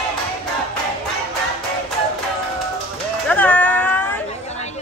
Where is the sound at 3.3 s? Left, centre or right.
Centre.